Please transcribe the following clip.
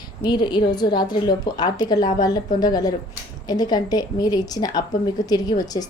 మీరు ఈరోజు రాత్రిలోపు ఆర్థిక లాభాలను పొందగలరు. ఎందుకంటే మీరు ఇచ్చిన అప్పు మీకు తిరిగి వచ్చేస్తుంది.